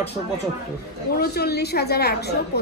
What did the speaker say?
875। 39,800।